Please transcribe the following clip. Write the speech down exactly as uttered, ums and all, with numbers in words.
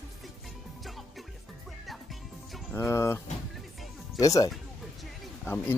Uh, yes, I. I'm in.